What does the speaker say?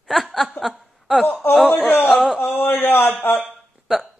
Oh my god! Oh my god!